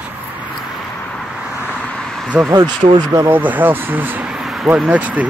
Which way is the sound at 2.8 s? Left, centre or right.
Right.